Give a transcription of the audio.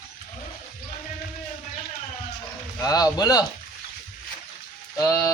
હા, બોલો.